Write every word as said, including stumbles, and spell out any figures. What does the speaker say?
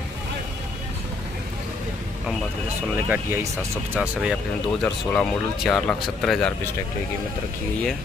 हम बात करते हैं सोनालिका डी I सात सौ पचास है भाई आपके दो हज़ार सोलह मॉडल, चार लाख सत्तर हज़ार रुपये इस ट्रैक्टर की कीमत रखी गई है।